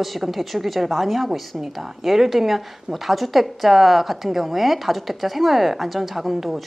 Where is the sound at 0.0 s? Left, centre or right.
Centre.